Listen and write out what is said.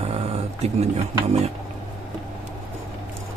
Tignan nyo mamaya.